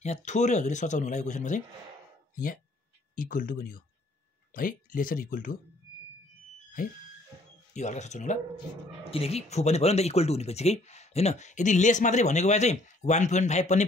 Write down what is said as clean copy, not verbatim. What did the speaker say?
यहाँ थोरै हजुरले सचाउनु होला यो क्वेसनमा चाहिँ, यहाँ इक्वल टु पनि हो है, lesser equal to है, यो हल्का सचाउनु होला किनकि 4 पनि पऱ्यो नि त इक्वल टु हुने बित्तिकै होइन। यदि लेस मात्रै भनेको भए चाहिँ 1.5 पनि।